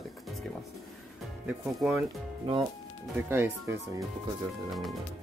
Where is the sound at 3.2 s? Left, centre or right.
Centre.